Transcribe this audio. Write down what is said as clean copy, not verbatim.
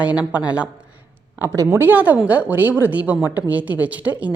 பயணம் பண்ணலாம். அப்படி முடியாதவங்க ஒரே ஒரு தீபம் மட்டும் ஏற்றி வச்சுட்டு இந்த